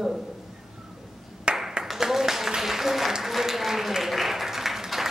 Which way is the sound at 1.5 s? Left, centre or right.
Right.